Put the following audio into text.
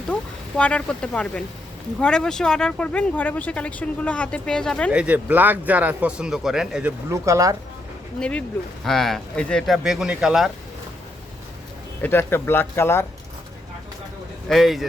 কিন্তু অর্ডার করতে পারবেন। ঘরে বসে অর্ডার করবেন, ঘরে বসে কালেকশনগুলো হাতে পেয়ে যাবেন। এই যে ব্ল্যাক যারা পছন্দ করেন, এই যে blue colour, navy blue. হ্যাঁ, এই যে এটা বেগুনি কালার, এটা একটা ব্ল্যাক কালার, এই যে।